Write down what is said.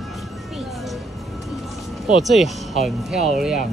必吃。哇，这里很漂亮。